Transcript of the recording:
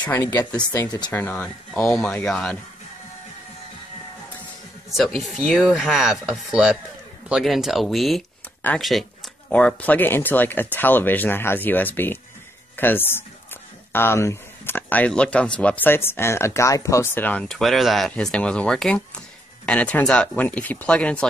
Trying to get this thing to turn on. Oh my god. So if you have a Flip, plug it into a Wii, actually, or plug it into like a television that has USB. Because I looked on some websites, and a guy posted on Twitter that his thing wasn't working, and it turns out if you plug it into